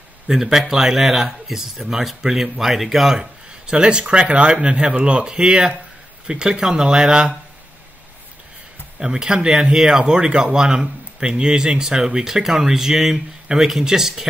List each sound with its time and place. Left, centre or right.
0.3 s speech: centre
3.2 s speech: right
9.0 s speech: centre